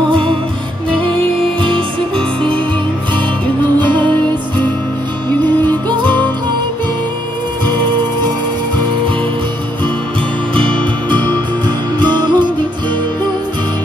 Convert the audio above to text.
你閃線，沿路旅程如果蛻變，忘掉天地。